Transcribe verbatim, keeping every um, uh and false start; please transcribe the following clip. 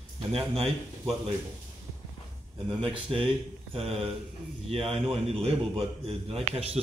And that night, what label? And the next day, uh, yeah, I know I need a label, but uh, did I catch this?